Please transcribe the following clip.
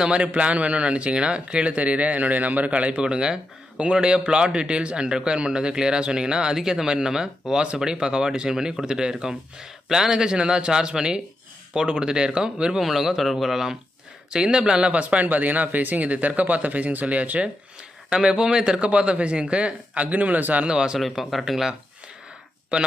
இந்த மாதிரி பிளான் வேணும்னு நினச்சிங்கன்னா கீழே தெரிகிற என்னுடைய நம்பருக்கு அழைப்பு கொடுங்க. உங்களுடைய plot details and requirement வந்து கிளியராக சொன்னீங்கன்னா அதுக்கேற்ற மாதிரி நம்ம வாஸ்துப்படி பக்காவாக டிசைன் பண்ணி கொடுத்துட்டே இருக்கோம். பிளானுக்கு சின்னதாக சார்ஜ் பண்ணி போட்டு கொடுத்துட்டே இருக்கோம். விருப்பம் உள்ளவங்க தொடர்பு கொள்ளலாம். ஸோ இந்த பிளானில் ஃபஸ்ட் பாயிண்ட் பார்த்தீங்கன்னா ஃபேஸிங். இது தெற்க பார்த்த ஃபேஸிங் சொல்லியாச்சு. நம்ம எப்போவுமே தெற்க பார்த்த ஃபேஸிங்க்கு அக்னிமலை சார்ந்து வாசல் வைப்போம், கரெக்டுங்களா? இப்போ